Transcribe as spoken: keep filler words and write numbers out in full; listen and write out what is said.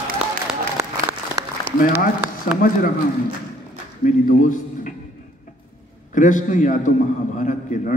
मैं आज समझ रहा हूं मेरी दोस्त, कृष्ण या तो महाभारत के रण।